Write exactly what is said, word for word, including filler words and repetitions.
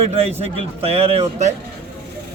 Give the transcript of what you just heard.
Tricycles తయారై వస్తాయి.